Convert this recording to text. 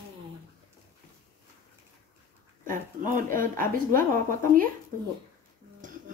Nah, mau habis dua, Papa potong ya. Tunggu.